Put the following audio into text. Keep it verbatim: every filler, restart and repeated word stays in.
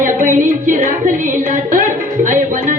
बहिणींची राखली लाज. आई बना.